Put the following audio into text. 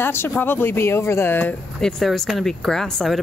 That should probably be over the, if there was going to be grass, I would